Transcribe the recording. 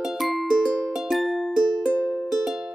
(no speech)